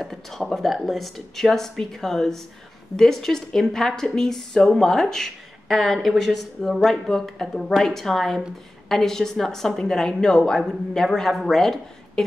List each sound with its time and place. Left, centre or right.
0.0 s a woman's voice: centre